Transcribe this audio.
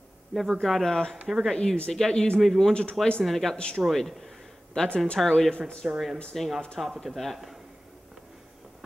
Never got used. It got used maybe once or twice and then it got destroyed. That's an entirely different story. I'm staying off topic of that.